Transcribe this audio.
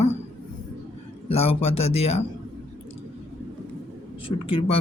লাউ পাতা দিয়া শুটকির।